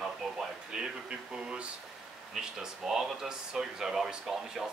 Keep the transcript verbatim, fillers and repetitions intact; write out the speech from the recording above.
Hat man überall Klebebibos. Nicht das Wahre, das Zeug, deshalb habe ich es gar nicht erst.